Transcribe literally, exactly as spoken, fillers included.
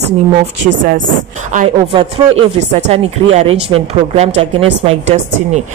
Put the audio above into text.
Name of Jesus. I overthrow every satanic rearrangement programmed against my destiny.